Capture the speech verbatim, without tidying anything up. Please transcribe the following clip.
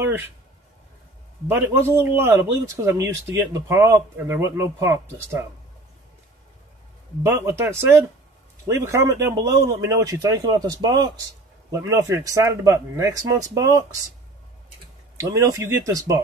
But it was a little light. I believe it's 'cause I'm used to getting the pop, and there wasn't no pop this time. But with that said, leave a comment down below and let me know what you think about this box. Let me know if you're excited about next month's box. Let me know if you get this box.